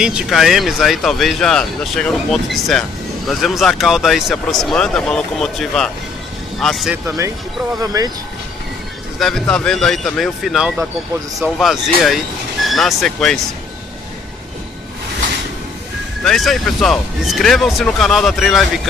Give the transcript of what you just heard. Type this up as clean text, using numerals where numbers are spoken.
20 km aí talvez já chega no ponto de serra. Nós vemos a cauda aí se aproximando, é uma locomotiva AC também, e provavelmente vocês devem estar vendo aí também o final da composição vazia aí na sequência. Então é isso aí, pessoal. Inscrevam-se no canal da Trem Live.